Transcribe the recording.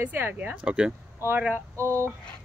से आ गया। ओके। और वो।